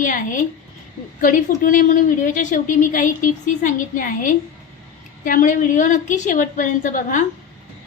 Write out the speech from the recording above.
आहे. कढी फुटू नये म्हणून व्हिडिओच्या शेवटी मी काही टिप्सही सांगितले आहे, त्यामुळे व्हिडिओ नक्की शेवटपर्यंत बघा.